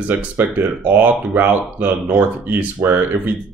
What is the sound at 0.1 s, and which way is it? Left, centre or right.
Speech, right.